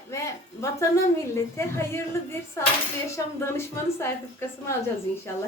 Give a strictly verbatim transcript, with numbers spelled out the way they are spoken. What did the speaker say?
Ve vatana millete hayırlı bir sağlıklı yaşam danışmanı sertifikasını alacağız inşallah.